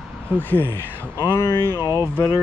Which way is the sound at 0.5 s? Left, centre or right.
Left.